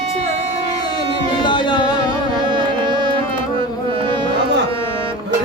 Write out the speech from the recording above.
মিলায়া।